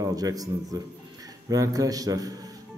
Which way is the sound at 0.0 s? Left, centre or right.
Centre.